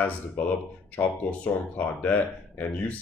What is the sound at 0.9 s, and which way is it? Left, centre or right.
Speech, left.